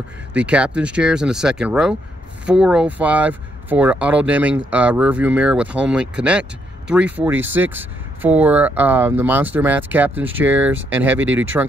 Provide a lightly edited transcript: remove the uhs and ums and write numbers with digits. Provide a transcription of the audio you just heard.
The captain's chairs in the second row, $405 for auto dimming rear view mirror with HomeLink Connect, $346 for the Monster Mats, captain's chairs, and heavy duty trunk.